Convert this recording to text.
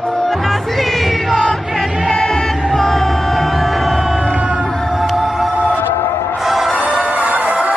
La sigo queriendo.